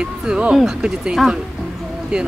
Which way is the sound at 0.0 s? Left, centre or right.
Centre.